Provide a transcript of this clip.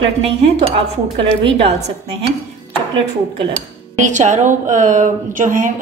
Chocolate नहीं है तो आप फूड कलर भी डाल सकते हैं, chocolate food colour. ये चारों जो हैं।